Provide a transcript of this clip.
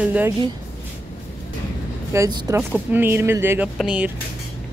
मिल जाएगी। गाइस, इस तरफ को पनीर मिल जाएगा, पनीर।